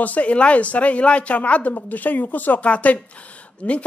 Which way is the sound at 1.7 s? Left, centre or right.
Left.